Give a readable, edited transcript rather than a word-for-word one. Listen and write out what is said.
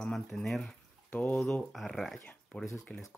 A mantener todo a raya. Por eso es que les